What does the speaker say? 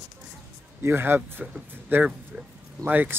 You have there, my